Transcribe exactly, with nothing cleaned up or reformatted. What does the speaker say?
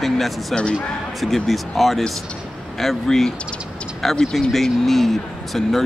Necessary to give these artists every everything they need to nurture.